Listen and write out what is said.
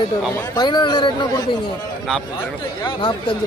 Final என்ன ரேட்னா கொடுப்பீங்க? 45. 45.